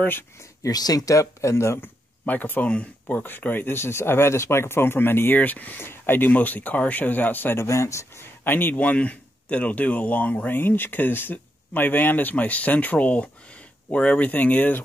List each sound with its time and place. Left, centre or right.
0.4 s speech: left
1.8 s speech: left
7.5 s speech: left
8.5 s speech: left